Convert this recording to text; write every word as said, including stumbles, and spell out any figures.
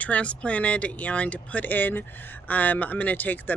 Transplanted and put in. Um, I'm gonna take the